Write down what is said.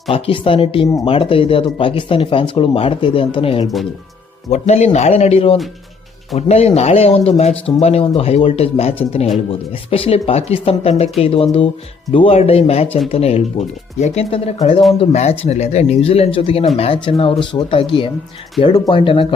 Pakistani team ಮಾಡ್ತಾ ಇದೆ ಅಥವಾ ಪಾಕಿಸ್ತಾನಿ ಫ್ಯಾನ್ಸ್ಗಳು ಮಾಡ್ತಾ ಇದೆ ಅಂತಲೇ ಹೇಳ್ಬೋದು. ಒಟ್ಟಿನಲ್ಲಿ ನಾಳೆಯ ಒಂದು ಮ್ಯಾಚ್ ತುಂಬಾ ಒಂದು high voltage match ಅಂತಲೇ ಹೇಳ್ಬೋದು. ಎಸ್ಪೆಷಲಿ ಪಾಕಿಸ್ತಾನ ತಂಡಕ್ಕೆ ಇದು ಒಂದು do or die match ಅಂತಲೇ ಹೇಳ್ಬೋದು. ಯಾಕೆಂತಂದರೆ ಕಳೆದ ಒಂದು ಮ್ಯಾಚ್ನಲ್ಲಿ, ಅಂದರೆ ನ್ಯೂಜಿಲೆಂಡ್ ಜೊತೆಗಿನ ಮ್ಯಾಚನ್ನು ಅವರು ಸೋತಾಗಿ 2 ಪಾಯಿಂಟನ್ನು.